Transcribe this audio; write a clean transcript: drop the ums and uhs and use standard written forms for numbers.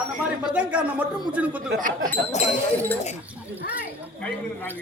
அந்த மாதிரி மிருதங்காரனை மட்டும் புடிச்சுன்னு குத்துக்கலாம்.